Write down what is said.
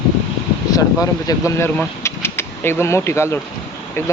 साडेबारा एकदम निर्मळ, एकदम मोठी कालवड एकदम.